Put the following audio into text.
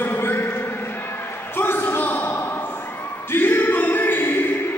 Quick. First of all, do you believe?